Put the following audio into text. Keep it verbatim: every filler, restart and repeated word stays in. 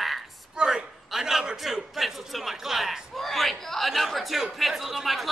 Bring a number two pencil to my class. Bring a number two pencil to my class.